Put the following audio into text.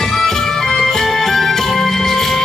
(no speech)